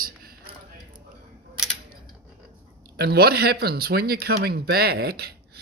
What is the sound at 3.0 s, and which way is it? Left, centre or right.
Speech, right.